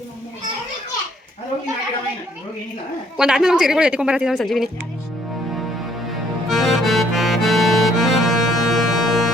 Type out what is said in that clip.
ಒಂದಾದ್ಮೇಲೆ ಒಂದು ಸೀರೆಗಳು ಎತ್ಕೊಂಬರತ್ತಿದ್ದಾವೆ ಸಂಜೀವಿನಿ.